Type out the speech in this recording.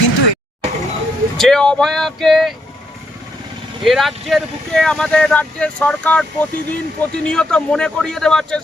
কিন্তু যে অভয়াকে এ রাজ্যের বুকে আমাদের রাজ্যের সরকার প্রতিদিন প্রতিনিয়ত মনে করিয়ে দেওয়ার চেষ্টা।